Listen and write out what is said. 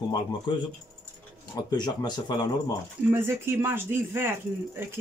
Como alguma coisa, depois já começa a falar normal. Mas aqui mais de inverno, aqui.